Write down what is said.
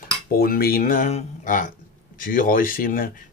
拌麵啦，啊，煮海鮮啦。